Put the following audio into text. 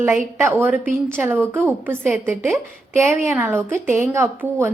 லைட்டாக ஒரு பிஞ்ச் அளவுக்கு உப்பு சேர்த்துட்டு தேவையான அளவுக்கு தேங்காய் பூ.